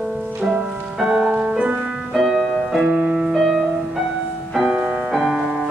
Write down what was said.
(no speech)